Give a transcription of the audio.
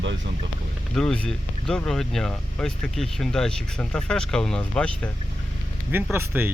Hyundai Santa Fe. Друзі, доброго дня. Ось такий Hyundaiчик Santa Fe у нас, бачите? Він простий.